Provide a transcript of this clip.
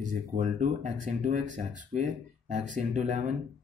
Is equal to x into x, x square, x into 11.